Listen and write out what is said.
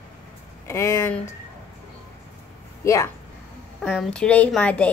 And yeah, today's my day.